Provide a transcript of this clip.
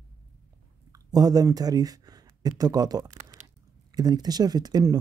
وهذا من تعريف التقاطع. إذا اكتشفت إنه.